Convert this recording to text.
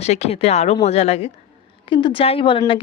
সে খেতে আরও মজা লাগে। কিন্তু যাই বলেন না।